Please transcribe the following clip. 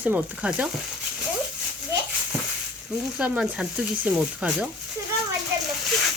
있으면 어떡하죠? 응? 네? 중국산만 잔뜩 있으면 어떡하죠? 그럼 완전 높이.